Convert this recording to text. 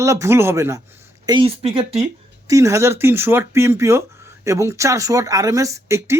ভুল হবে না। এই স্পিকারটি 3300 ওয়াট পিএমপিও এবং 400 ওয়াট আরএমএস একটি।